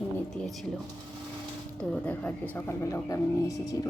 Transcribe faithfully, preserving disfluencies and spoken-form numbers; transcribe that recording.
নেতিয়েছিল। তো দেখো আজকে সকালবেলা ওকে আমি নিয়ে এসেছি।